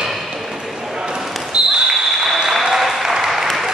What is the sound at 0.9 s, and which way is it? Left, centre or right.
Basketball bounce, right.